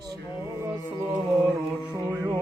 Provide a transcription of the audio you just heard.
Бога Слово ручую.